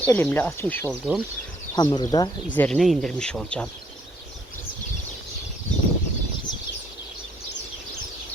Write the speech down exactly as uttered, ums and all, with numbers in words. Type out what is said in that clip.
Elimle açmış olduğum hamuru da üzerine indirmiş olacağım.